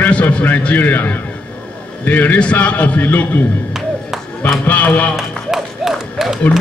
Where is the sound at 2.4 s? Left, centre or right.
Left.